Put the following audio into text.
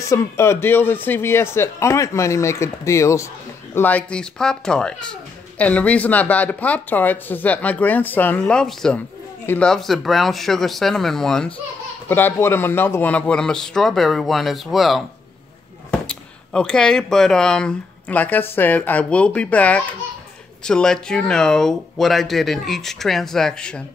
Some deals at CVS that aren't moneymaker deals, like these Pop-Tarts. And the reason I buy the Pop-Tarts is that my grandson loves them. He loves the brown sugar cinnamon ones. But I bought him another one. I bought him a strawberry one as well. Okay, but like I said, I will be back to let you know what I did in each transaction.